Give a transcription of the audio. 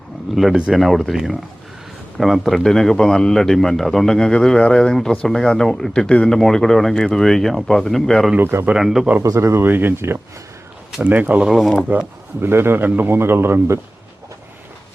നല്ല ഡിസൈനാണ് കൊടുത്തിരിക്കുന്നത്. കാരണം ത്രെഡിനൊക്കെ ഇപ്പോൾ നല്ല ഡിമാൻഡ്. അതുകൊണ്ട് നിങ്ങൾക്കിത് വേറെ ഏതെങ്കിലും ഡ്രസ്സ് ഉണ്ടെങ്കിൽ അതിന്റെ ഇട്ടിട്ട് ഇതിന്റെ മുകളിൽ കൂടെ വേണമെങ്കിൽ ഇത് ഉപയോഗിക്കാം. അപ്പോൾ അതിനും വേറെ ലുക്ക്. അപ്പോൾ രണ്ട് പർപ്പസിൽ ഇത് ഉപയോഗിക്കുകയും ചെയ്യാം. അതിന്റെ കളറുകൾ നോക്കുക. ഇതിലൊരു 2-3 കളറുണ്ട്.